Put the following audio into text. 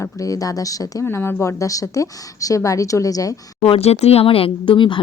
তারপরে দাদার সাথে, মানে আমার বড়দার সাথে সে বাড়ি চলে যায়। বরযাত্রী আমার একদমই ভালো।